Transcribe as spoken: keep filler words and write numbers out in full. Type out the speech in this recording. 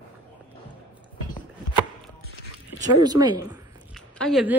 It sure is amazing. I give this.